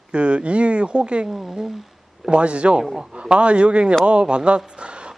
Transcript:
그 이호갱님 맞으시죠? 아, 이호갱님, 만나.